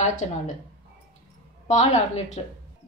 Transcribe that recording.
திராட்சை 4, பால் 1/2 லிட்ரு.